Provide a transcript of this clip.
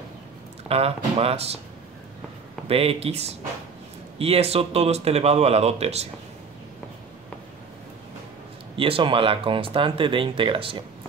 A más bx, y eso todo está elevado a la 2 tercios. Y eso más la constante de integración.